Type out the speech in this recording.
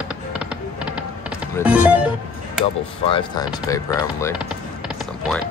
I'm gonna double 5 times pay probably at some point.